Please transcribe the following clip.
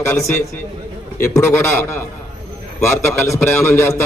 కలిసి ఎప్పుడు కూడా వారితో కలిసి ప్రయాణం చేస్తాం.